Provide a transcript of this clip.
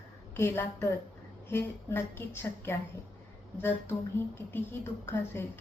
केला तर हे नक्कीच शक्य आहे. जर तुम्ही कितीही दुःख असेल.